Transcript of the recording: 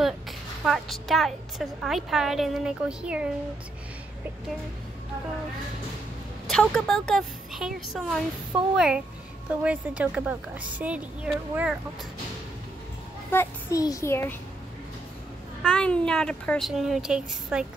Look, watch that. It says iPad, and then I go here and it's right there. Oh. Toca Boca Hair Salon 4. But where's the Toca Boca City or world? Let's see here. I'm not a person who takes like